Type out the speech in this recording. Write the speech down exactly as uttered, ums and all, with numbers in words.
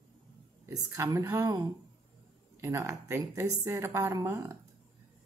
It's coming home. You know, I think they said about a month.